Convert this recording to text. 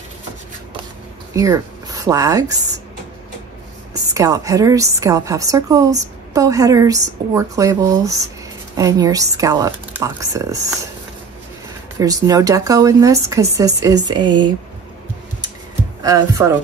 Your flags, scallop headers, scallop half circles, bow headers, work labels, and your scallop boxes. There's no deco in this because this is a photo